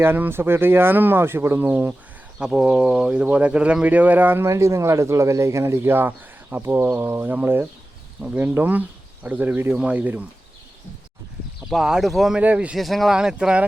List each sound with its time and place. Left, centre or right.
0.0 s speech: right
2.4 s speech: centre
4.4 s speech: right; by 10.2 s centre
11.6 s speech: centre
12.4 s speech: centre
12.7 s speech: centre